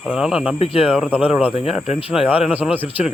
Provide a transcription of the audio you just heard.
அதனால் நம்பிக்கையை யாரும் தளர விடாதீங்க. டென்ஷனாக யார் என்ன சொன்னாலும் சிரிச்சிருங்க.